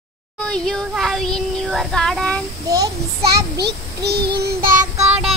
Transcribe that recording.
Do you have in your garden? There is a big tree in the garden.